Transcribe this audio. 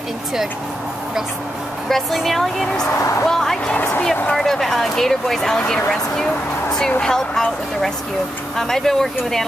Into wrestling? Wrestling the alligators? Well, I came to be a part of Gatorboys Alligator Rescue to help out with the rescue. I've been working with